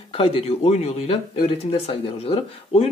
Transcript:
Kaydediyor oyun yoluyla öğretimde saygıdeğer hocalarım. Oyun.